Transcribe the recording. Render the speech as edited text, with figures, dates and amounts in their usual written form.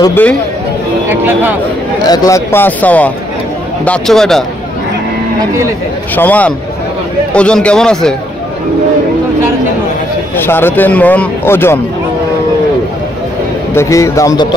মুরব্বী 1,05,000 চাওয়া। দাঁতছ কয়টা? সমান। ওজন কেমন আছে? 3.5 মণ ওজন। দেখি দাম দরটা।